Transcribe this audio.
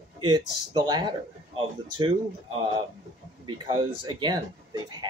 It's the latter of the two, because, again, they've had